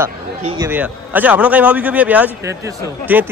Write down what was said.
ठीक है भैया। अच्छा, अपनो कई भाव बिक्यो भैया प्याज? 3300।